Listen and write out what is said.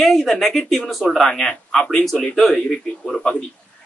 ஏன் இதை நெகட்டிவ்னு சொல்றாங்க அப்படின்னு சொல்லிட்டு இருக்கு ஒரு பகுதி.